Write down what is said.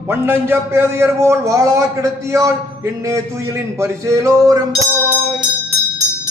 வண்ணஞ்ச பேதையர் போல் வாழா கிடத்தியாள் என்னே துயிலின் பரிசேலோரெம்பாவாய்.